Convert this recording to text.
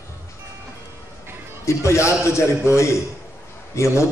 இப்ப யார்கிட்ட சரி போய் நீங்க.